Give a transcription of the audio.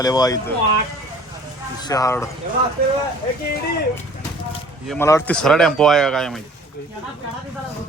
आले बा इथं. हार्ड. हे मला वाटतं तिसरा टेम्पो आहे का काय माहिती.